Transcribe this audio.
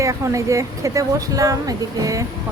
এখন এই যে খেতে বসলাম, এদিকে।